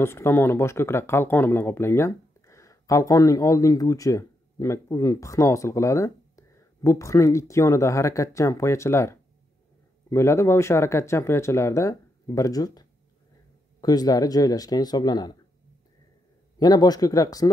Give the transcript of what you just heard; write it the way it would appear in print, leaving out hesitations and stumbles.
Ustki tomoni bosh ko'krak qalqoni bilan qoplangan. Qalqonning oldingi uchi, demak, uzun pixni hosil qiladi. Bu pixning ikki yonida harakatchan poyachalar bo'ladi va o'sha harakatchan poyachalarda bir juft ko'zlari joylashgan hisoblanadi. Yana bosh ko'krak qismida.